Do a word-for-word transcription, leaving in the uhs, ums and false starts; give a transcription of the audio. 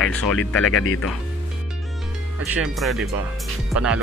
Dahil solid talaga dito. At syempre, di ba, panalo.